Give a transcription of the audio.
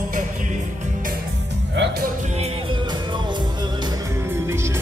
Papier, à côté de l'onde des.